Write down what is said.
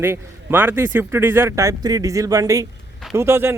Maruti Swift Dzire Type 3 diesel Bandi, 2000.